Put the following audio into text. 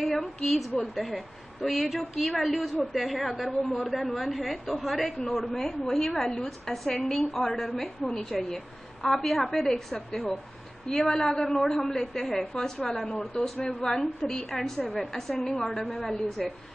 हम कीज बोलते हैं। तो ये जो की वैल्यूज होते हैं, अगर वो more than one है तो हर एक नोड में वही values ascending order में होनी चाहिए। आप यहाँ पे देख सकते हो, ये वाला अगर नोड हम लेते हैं, फर्स्ट वाला नोड, तो उसमें 1, 3 and 7 ascending order में वैल्यूज है।